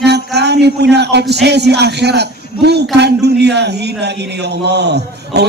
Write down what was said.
Kami punya obsesi akhirat, bukan dunia hina ini ya Allah.